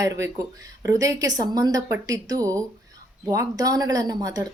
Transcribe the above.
ಇರಬೇಕು. ಹೃದಯಕ್ಕೆ ಸಂಬಂಧಪಟ್ಟಿದ್ದು ವಾಗ್ದಾನಗಳನ್ನು ಮಾತಾಡ್ತಾ.